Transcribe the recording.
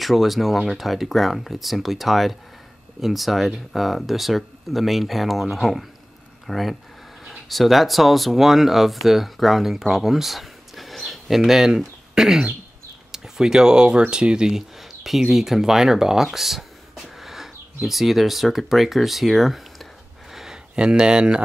Neutral is no longer tied to ground. It's simply tied inside the main panel on the home. All right. So that solves one of the grounding problems. And then if we go over to the PV combiner box, you can see there's circuit breakers here. And then